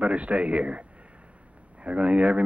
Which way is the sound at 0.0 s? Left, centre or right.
Right.